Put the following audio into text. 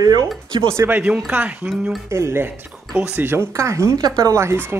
Eu que você vai ver um carrinho elétrico. Ou seja, um carrinho que a Pérola Reis